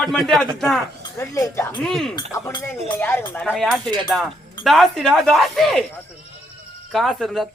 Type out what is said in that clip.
டிபார்ட்மெண்ட்டே அதுதான். ரெட் லைட்டா? ம். அப்படின்னா நீங்க யாருங்க மேடம்? நாங்க யார் தெரியாதா? தாசிடா தாசி. காசு இருந்தா.